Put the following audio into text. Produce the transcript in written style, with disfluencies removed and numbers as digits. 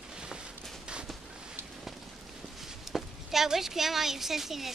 Dad, which grandma are you sensing is?